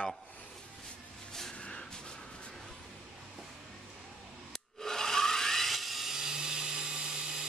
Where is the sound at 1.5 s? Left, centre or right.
Left.